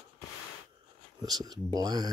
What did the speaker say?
This is black.